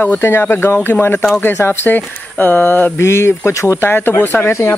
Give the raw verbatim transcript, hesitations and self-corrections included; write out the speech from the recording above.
होते हैं जहाँ पे गांव की मान्यताओं के हिसाब से भी कुछ होता है, तो वो सब है। तो यहाँ।